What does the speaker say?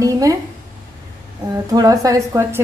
में थोड़ा सा इसको अच्छे।